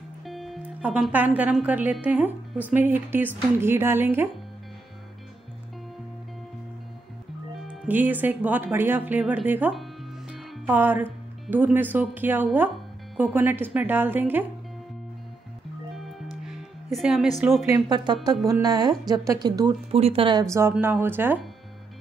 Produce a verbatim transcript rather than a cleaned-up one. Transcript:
अब हम पैन गरम कर लेते हैं। उसमें एक टीस्पून घी डालेंगे। घी इसे एक बहुत बढ़िया फ्लेवर देगा। और दूध में सोक किया हुआ कोकोनट इसमें डाल देंगे। इसे हमें स्लो फ्लेम पर तब तक भुनना है जब तक कि दूध पूरी तरह एब्जॉर्ब ना हो जाए।